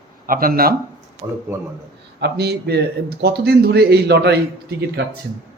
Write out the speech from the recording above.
আপনার নাম? অনুপ কুমার মণ্ডল। আপনি কতদিন ধরে এই লটারি টিকিট কাটছেন?